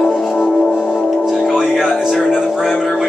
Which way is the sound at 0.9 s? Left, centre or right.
Centre.